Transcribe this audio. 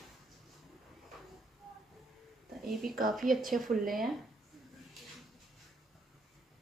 तां एह् बी काफी अच्छे फुल्ले ऐ।